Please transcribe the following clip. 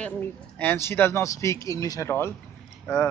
And she does not speak English at all.